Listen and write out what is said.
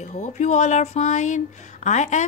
I hope you all are fine. I am